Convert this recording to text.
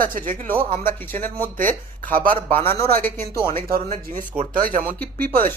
আছে যেগুলো আমরা কিচেনের মধ্যে খাবার বানানোর আগে কিন্তু অনেক ধরনের জিনিস করতে হয়, যেমন কি প্রিপারেশন।